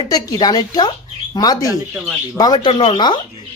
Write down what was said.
এটা কি ডানেরটা মাদি, বামেরটা নর না?